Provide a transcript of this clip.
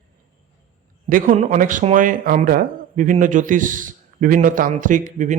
দেখুন, অনেক সময় আমরা বিভিন্ন জ্যোতিষ, বিভিন্ন তান্ত্রিক, বিভিন্ন